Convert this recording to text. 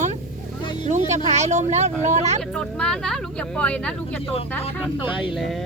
ลุงจะผายลมแล้วรอรับ อย่าตดมานะลุงอย่าปล่อยนะลุงอย่าตดนะห้ามตด ใกล้แล้